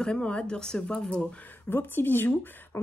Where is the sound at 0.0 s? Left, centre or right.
Centre.